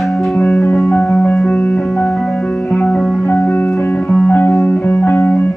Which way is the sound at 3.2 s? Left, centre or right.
Left.